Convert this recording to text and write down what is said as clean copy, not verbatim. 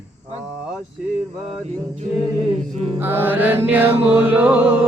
ఆశీర్వదించు. అరణ్యములో.